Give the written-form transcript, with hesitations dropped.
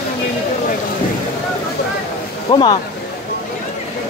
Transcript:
Comment?